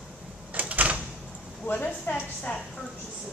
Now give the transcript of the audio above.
What affects that purchases?